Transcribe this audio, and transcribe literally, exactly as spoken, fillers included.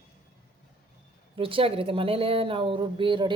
ರುಚಿಯಾಗಿರುತ್ತೆ. ಮನೇಲೇ ನಾವು ರುಬ್ಬಿ ರೆಡಿ.